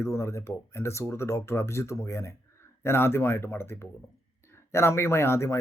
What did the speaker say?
എന്നറിഞ്ഞപ്പോൾ എന്റെ സുഹൃത്ത് ഡോക്ടർ അഭിജിത്ത് മുഖേന ഞാൻ ആദ്യമായിട്ട് മഠത്തിൽ പോകുന്നു. ഞാൻ അമ്മയുമായി ആദ്യമായി.